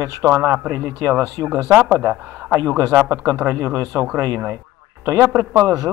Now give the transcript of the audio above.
Что она прилетела с юго-запада, а юго-запад контролируется Украиной, то я предположил,